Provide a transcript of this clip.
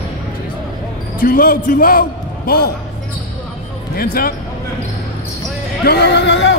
Too low, too low. Ball. Hands up. Go, go, go, go, go.